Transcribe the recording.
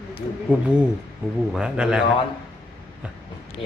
วูบวูบวูบวูบฮะนั่นแหละฮะ ร้อน